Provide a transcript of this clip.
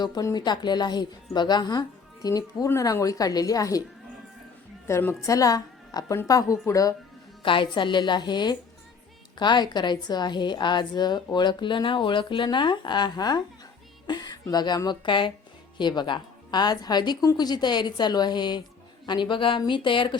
पण मी टाकलेला आहे. बघा हां, तिने पूर्ण रांगोळी काढलेली आहे. तर मग चला आपण पाहू पुढं काय चाललेलं आहे, काय करायचं आहे आज. ओळखलं ना, ओळखलं ना? आहा, बघा मग काय, हे बघा आज हळदी कुंकूची तयारी चालू आहे. आणि बघा मी तयार कशी.